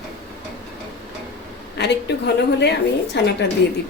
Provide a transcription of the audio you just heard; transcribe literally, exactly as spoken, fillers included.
আর একটু ঘন হলে আমি ছানাটা দিয়ে দিব।